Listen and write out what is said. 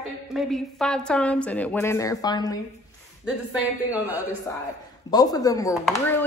Maybe 5 times and it went in there finally. Did the same thing on the other side. Both of them were really,